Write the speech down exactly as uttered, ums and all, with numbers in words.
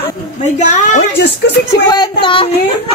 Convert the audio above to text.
My God! Uy, Diyos ko, si Kwenta.